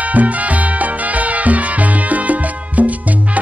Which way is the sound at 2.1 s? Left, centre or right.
Right.